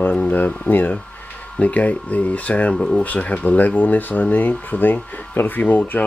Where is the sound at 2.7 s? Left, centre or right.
Centre.